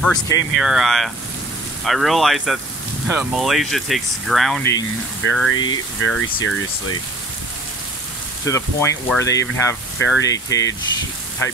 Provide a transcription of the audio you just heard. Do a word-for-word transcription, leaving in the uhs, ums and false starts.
First came here, I, I realized that Malaysia takes grounding very, very seriously. To the point where they even have Faraday cage type.